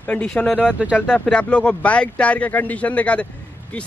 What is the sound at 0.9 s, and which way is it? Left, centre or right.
A man's voice, centre.